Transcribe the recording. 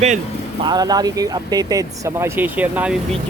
Bell para lagi kayo updated sa mga share namin video.